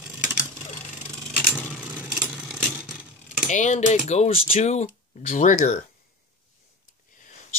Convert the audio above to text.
And it goes to Driger.